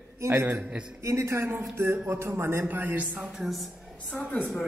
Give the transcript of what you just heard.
I know, In the time of the Ottoman Empire, sultans were